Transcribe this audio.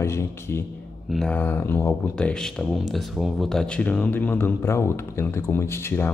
Aqui no álbum teste, tá bom? Dessa forma eu vou estar tirando e mandando para outro, porque não tem como a gente tirar.